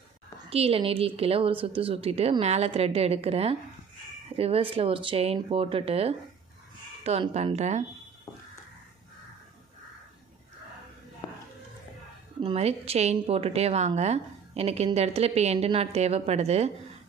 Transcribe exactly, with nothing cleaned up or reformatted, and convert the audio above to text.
கீழே நீடில் கீழே ஒரு சுற்று சுற்றிட்டு மேலே த்ரெட் எடுக்கிறேன். ரிவர்ஸில் ஒரு செயின் போட்டுட்டு டர்ன் பண்ணுறேன். இந்த மாதிரி செயின் போட்டுகிட்டே வாங்க. எனக்கு இந்த இடத்துல இப்போ எண்டு not தேவைப்படுது.